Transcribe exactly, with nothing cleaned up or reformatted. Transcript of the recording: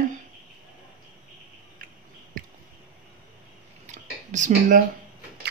बिस्मिल्लाह।